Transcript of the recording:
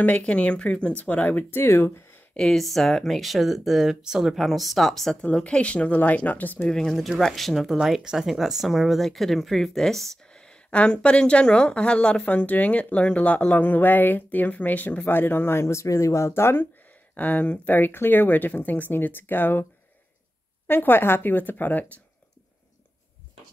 Make any improvements, what I would do is make sure that the solar panel stops at the location of the light, not just moving in the direction of the light, because I think that's somewhere where they could improve this. But in general, I had a lot of fun doing it, learned a lot along the way. The information provided online was really well done, very clear where different things needed to go, and quite happy with the product.